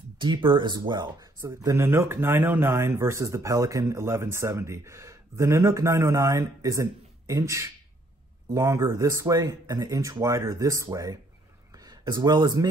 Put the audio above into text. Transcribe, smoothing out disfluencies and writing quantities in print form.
Deeper as well. So the Nanuk 909 versus the Pelican 1170. The Nanuk 909 is an inch longer this way and an inch wider this way, as well as